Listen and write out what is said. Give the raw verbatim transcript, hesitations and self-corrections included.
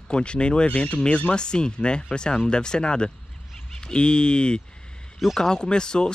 Continuei no evento mesmo assim, né? Falei assim, ah, não deve ser nada. E, e o carro começou.